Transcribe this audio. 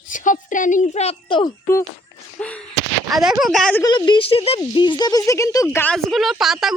সব ট্রেনিং প্রাপ্ত। আর দেখো গাছগুলো বৃষ্টিতে ভিজতে ভিজতে কিন্তু গাছগুলো পাতা।